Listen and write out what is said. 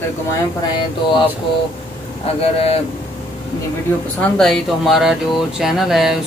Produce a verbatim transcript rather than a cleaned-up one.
घुमाएँ फिराएँ। तो आपको अगर ये वीडियो पसंद आई तो हमारा जो चैनल है।